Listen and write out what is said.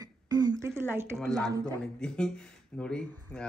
প্রীতির লাইটটা আমার লাগতো অনেকদিনই ধরেই।